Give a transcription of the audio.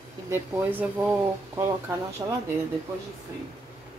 E depois eu vou colocar na geladeira, depois de frio.